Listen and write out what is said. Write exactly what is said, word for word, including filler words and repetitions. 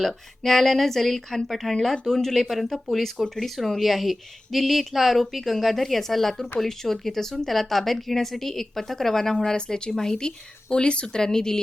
न्यायालयानं जलील खान पठाणला दोन जुलैपर्यंत पोलीस कोठडी सुनावली आहे. दिल्ली इथला आरोपी गंगाधर याचा लातूर पोलीस शोध घेत असून त्याला ताब्यात घेण्यासाठी एक पथक रवाना होणार असल्याची माहिती पोलीस सूत्रांनी दिली.